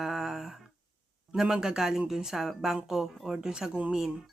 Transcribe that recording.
Na manggagaling dun sa bangko or dun sa Gungmin.